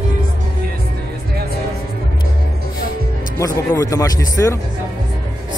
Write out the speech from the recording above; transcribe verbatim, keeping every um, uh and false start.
Можно попробовать домашний сыр.